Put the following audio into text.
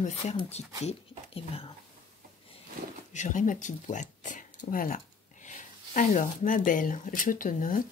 Me faire un petit thé, et ben j'aurai ma petite boîte. Voilà. Alors, ma belle, je te note.